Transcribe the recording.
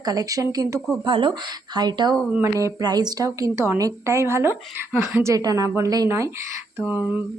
Collection কিন্তু খুব ভালো, হাইটাও মানে প্রাইসটাও কিন্তু অনেকটাই ভালো, যেটা না বললেই নয়। তো।